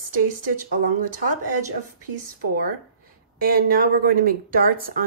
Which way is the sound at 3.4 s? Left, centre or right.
Right.